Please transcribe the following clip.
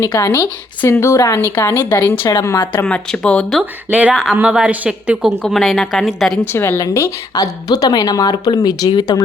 కానీ సింధూరాన్ని కానీ ధరించడం మాత్రం మర్చిపోవద్దు. లేదా అమ్మవారి శక్తి కుంకుమనైనా కానీ ధరించి వెళ్ళండి. అద్భుతమైన మార్పులు మీ జీవితంలో.